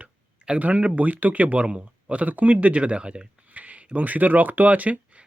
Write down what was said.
এক ধরনের বহিঃত্বকীয় বর্ম, অর্থাৎ কুমিরদের যেটা দেখা যায়, এবং শীতল রক্ত আছে।